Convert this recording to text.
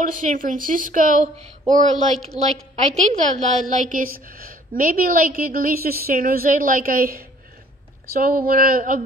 To San Francisco, or like I think that like is maybe like it leads to San Jose. Like I saw when I